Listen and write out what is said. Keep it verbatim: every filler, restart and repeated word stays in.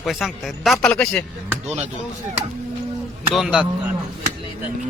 रुपये सांगताय. दाताला कसे? दोन आहे, दोन. दोन दात.